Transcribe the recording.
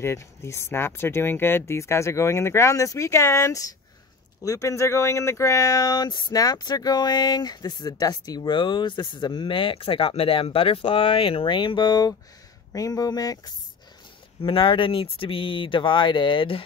These snaps are doing good. These guys are going in the ground this weekend. Lupins are going in the ground. Snaps are going. This is a dusty rose. This is a mix. I got Madame Butterfly and Rainbow mix. Monarda needs to be divided.